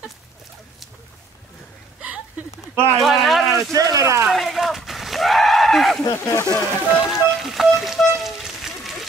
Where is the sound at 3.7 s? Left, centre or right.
Right.